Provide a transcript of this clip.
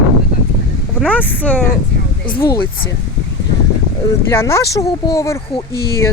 В нас з вулиці. Для нашого поверху і